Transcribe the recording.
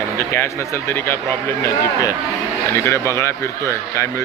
म्हणजे कॅश नसेल तरी काय प्रॉब्लेम नाही, जीपे आहे. आणि इकडे बगळा फिरतोय, काय मिळतो.